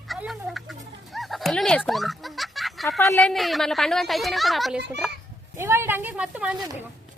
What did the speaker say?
ఎల్లుండి చేసుకుందామా? అప్పాలు లేని మళ్ళీ పండుగ అంతా అయిపోయినాక అప్పాలు చేసుకుంటారా? ఇగో ఈ అంగి మొత్తం మంది ఉంది ఇగో.